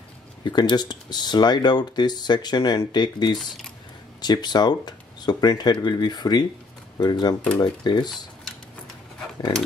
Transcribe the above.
You can just slide out this section and take these chips out, so printhead will be free, for example like this, and